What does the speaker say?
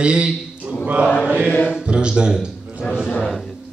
Порождает.